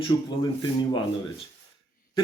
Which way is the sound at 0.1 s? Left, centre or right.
Centre.